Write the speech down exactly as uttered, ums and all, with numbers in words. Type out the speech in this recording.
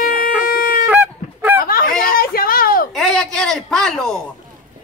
Abajo, ella, ella, abajo. Ella quiere el palo.